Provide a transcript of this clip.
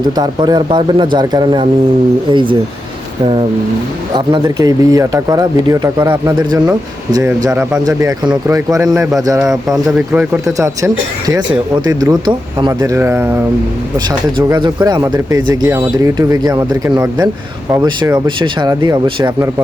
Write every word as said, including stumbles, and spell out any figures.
কিন্তু তারপরে আর পারবেন না। যার কারণে আমি এই যে আপনাদেরকে এই বিয়াটা করা, ভিডিওটা করা আপনাদের জন্য, যে যারা পাঞ্জাবি এখনও ক্রয় করেন নাই বা যারা পাঞ্জাবি ক্রয় করতে চাচ্ছেন, ঠিক আছে, অতি দ্রুত আমাদের সাথে যোগাযোগ করে আমাদের পেজে গিয়ে, আমাদের ইউটিউবে গিয়ে আমাদেরকে নক দেন। অবশ্যই অবশ্যই সাড়া দিয়ে অবশ্যই আপনার।